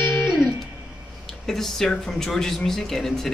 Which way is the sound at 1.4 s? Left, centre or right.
Centre.